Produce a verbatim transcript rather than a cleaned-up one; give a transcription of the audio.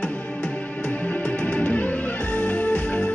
(no speech)